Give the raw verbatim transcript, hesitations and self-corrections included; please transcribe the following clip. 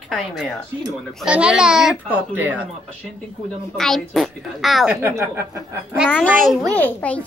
Came out. Say And then hello. you popped out. I out. That's my wig.